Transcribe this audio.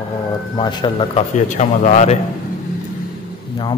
और माशाअल्लाह काफ़ी अच्छा मज़ार है। यहाँ।